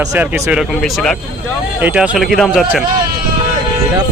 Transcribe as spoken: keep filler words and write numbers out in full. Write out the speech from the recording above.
আছে আর কিছু এরকম বেশি দাগ। এইটা আসলে কি দাম যাচ্ছেন? এটা।